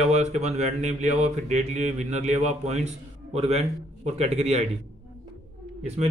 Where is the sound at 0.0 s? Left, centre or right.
Right.